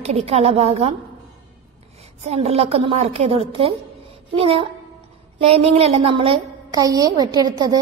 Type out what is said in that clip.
അടിക്കാനുള്ള ഭാഗം സെൻറ്ററിലൊക്കെ ഒന്ന് മാർക്ക് ചെയ്ത് കൊടുത്ത് ഇനി ലൈനിങ്ങിലല്ല നമ്മൾ കൈ വെട്ടിയെടുത്തത്.